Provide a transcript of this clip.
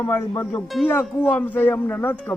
અમારી બંદૂક કયા કુવામાં છે એ અમને નથી ખબર.